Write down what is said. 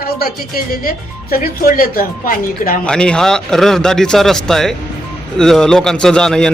हौदाचे केलेले सगळे सोडले पाणी इकडं आम्हाला. आणि हा रहदारीचा रस्ता आहे, लोकांचं जाणं येणं.